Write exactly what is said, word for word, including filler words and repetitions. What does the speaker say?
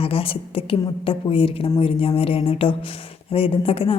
ആകാശത്തേക്ക് മുട്ട പോയിരിക്കണ മുരിങ്ങ മരമാണ് കേട്ടോ. അപ്പോൾ ഇതെന്നൊക്കെ.